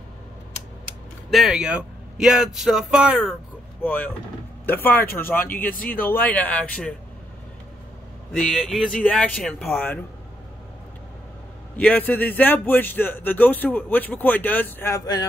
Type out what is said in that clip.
There you go. Yeah, it's the fire oil. The fire turns on. You can see the light action. You can see the action pod. Yeah, so the Zeb Witch, the Ghost of Witch McCoy does have an